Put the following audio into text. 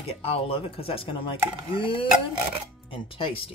Get all of it because that's going to make it good and tasty.